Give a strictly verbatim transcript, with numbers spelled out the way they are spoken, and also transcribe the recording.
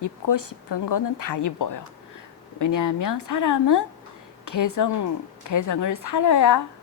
입고 싶은 거는 다 입어요. 왜냐하면 사람은 개성, 개성을 살려야.